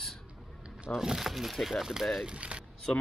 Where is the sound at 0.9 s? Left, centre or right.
Centre.